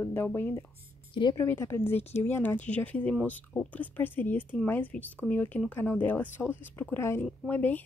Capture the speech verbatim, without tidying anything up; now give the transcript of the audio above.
Dar o banho delas. Queria aproveitar para dizer que eu e a Nath já fizemos outras parcerias, tem mais vídeos comigo aqui no canal dela, é só vocês procurarem. Um é bem